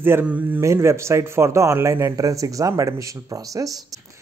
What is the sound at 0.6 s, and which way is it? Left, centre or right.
Speech, right.